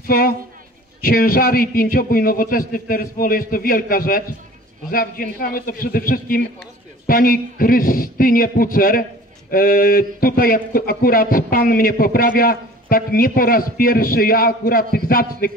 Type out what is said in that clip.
Ciężary i pięciobój nowoczesny w Terespolu jest to wielka rzecz. Zawdzięczamy to przede wszystkim pani Krystynie Pucer. Tutaj akurat pan mnie poprawia, tak nie po raz pierwszy ja akurat tych zacnych.